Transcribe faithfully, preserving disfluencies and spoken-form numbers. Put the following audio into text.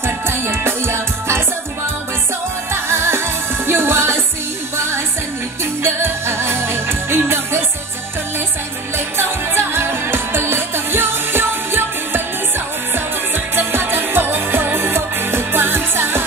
ใครอยากไปอยากหาสาวผู้เบาบ่โซตายอยู่ว่าสิว่าสนิทกันเด้อไอ้น้องเคยโสดจากคนเลยใส่มันเลยต้องจำก็เลยต้องยกยกยกให้มันโศกโศกโศกจะมาจะโบกโบกโบกความสาว